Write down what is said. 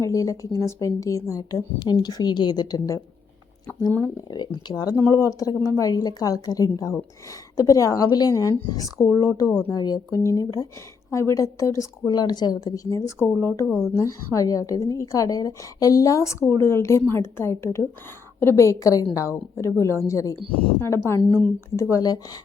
വെളിയിലൊക്കെ ഇങ്ങനെ സ്പെൻഡ് ചെയ്യുന്നതായിട്ട് എനിക്ക് ഫീൽ ചെയ്തിട്ടുണ്ട്. നമ്മൾ മിക്കവാറും നമ്മൾ പുറത്തിറങ്ങുമ്പം വഴിയിലൊക്കെ ആൾക്കാരുണ്ടാവും. ഇതിപ്പോൾ രാവിലെ ഞാൻ സ്കൂളിലോട്ട് പോകുന്ന വഴിയാണ്. കുഞ്ഞിനെ ഇവിടുത്തെ ഒരു സ്കൂളിലാണ് ചേർത്തിരിക്കുന്നത്. ഇത് സ്കൂളിലോട്ട് പോകുന്ന വഴിയാട്ടോ. ഇതിന് ഈ കടയുടെ എല്ലാ സ്കൂളുകളുടെയും അടുത്തായിട്ടൊരു ബേക്കറി ഉണ്ടാവും, ഒരു ബുലോഞ്ചറി. അവിടെ ബണ്ണും ഇതുപോലെ.